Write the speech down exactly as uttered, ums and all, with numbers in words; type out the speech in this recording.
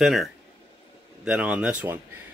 Thinner than on this one.